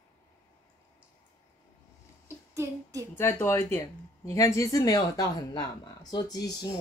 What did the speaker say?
一点点。你再多一点，你看其实没有到很辣嘛。说鸡心。